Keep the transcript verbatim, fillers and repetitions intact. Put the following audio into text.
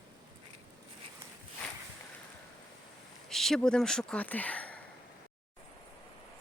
Ще будемо шукати.